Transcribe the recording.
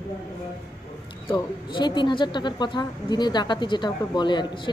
তো সেই 3000 টাকার কথা, দিনে ডাকাতি যেটা ওকে বলে আর কি।